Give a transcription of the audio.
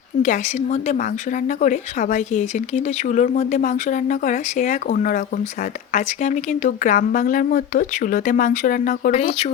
গ্যাসের মধ্যে মাংস রান্না করে সবাই খেয়েছেন, কিন্তু চুলোর মধ্যে মাংস রান্না করা সে এক অন্যরকম স্বাদ। আজকে আমি কিন্তু গ্রাম বাংলার মতো চুলোতে মাংস রান্না করব। এই।